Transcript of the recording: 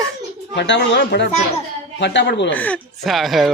ફટાફટ બોલો, ફટાફટ ફટાફટ બોલો. સાગર.